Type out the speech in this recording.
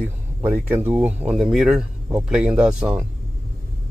What it can do on the meter while playing that song.